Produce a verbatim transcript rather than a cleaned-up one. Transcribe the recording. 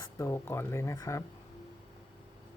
Store ก่อนเลยนะครับ